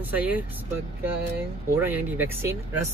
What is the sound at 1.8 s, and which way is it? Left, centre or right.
Speech, centre.